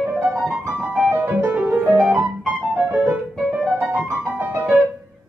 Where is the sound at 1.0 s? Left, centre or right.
Right.